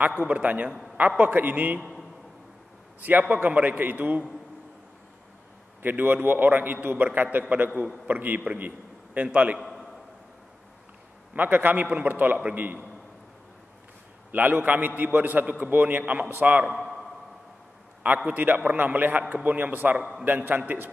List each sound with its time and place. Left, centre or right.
0.3 s a man's voice: right
3.0 s a man's voice: right
5.8 s a man's voice: right
11.3 s a man's voice: right
14.3 s a man's voice: right
16.7 s a sound: centre
18.0 s a man's voice: right